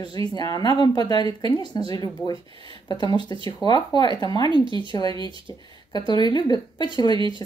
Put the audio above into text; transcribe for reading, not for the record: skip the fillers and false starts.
Жизнь, а она вам подарит, конечно же, любовь, потому что чихуахуа — это маленькие человечки, которые любят по-человечески.